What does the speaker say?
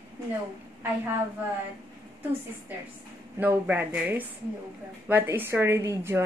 No, I have two sisters. No brothers? No brothers. What is your religion?